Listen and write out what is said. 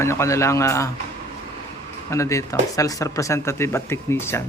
Ano kanilang ano dito, sales representative at technician.